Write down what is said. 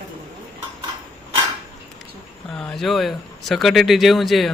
હા, જો સકટેટી જેવું છે.